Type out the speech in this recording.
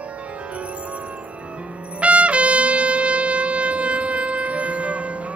(no speech)